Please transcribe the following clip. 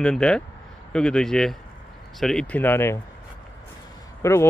있는데 여기도 이제 저리 잎이 나네요. 그리고.